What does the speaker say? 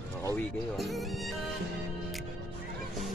Makauwi kayo ah.